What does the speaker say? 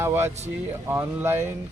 नावाची ऑनलाईन.